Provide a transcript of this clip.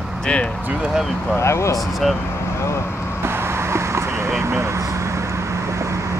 Yeah. Do the heavy part. I will. This is heavy. I will. It's like 8 minutes.